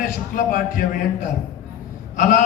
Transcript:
శుక్లపాడ్యమి అంటారు. అలా.